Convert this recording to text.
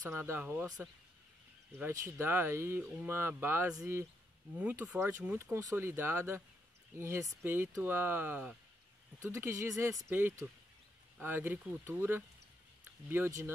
Relacionada à roça e vai te dar aí uma base muito forte, muito consolidada em respeito a tudo que diz respeito à agricultura biodinâmica.